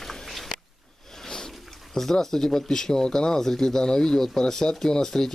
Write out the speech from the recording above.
Здравствуйте, подписчики моего канала, зрители данного видео. Вот поросятки у нас третий.